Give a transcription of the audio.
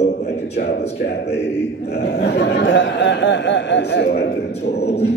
Like a childless cat lady. So I've been told.